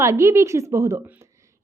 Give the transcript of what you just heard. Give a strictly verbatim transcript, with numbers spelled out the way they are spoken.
ಆಗಿ ವೀಕ್ಷಿಸಬಹುದು.